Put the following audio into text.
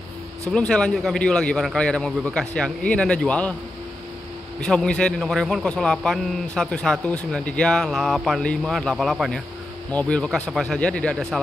Sebelum saya lanjutkan video lagi, barangkali ada mobil bekas yang ingin Anda jual, bisa hubungi saya di nomor handphone 0811938588 ya. Mobil bekas apa saja, tidak ada salah.